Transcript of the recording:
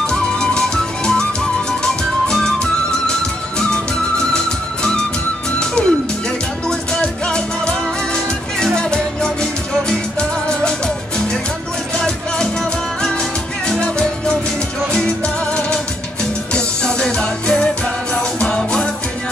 Llegando está el carnaval, quebradeño mi cholita. Llegando está el carnaval, quebradeño mi cholita. Fiesta de la quebrada, Humahuaqueña.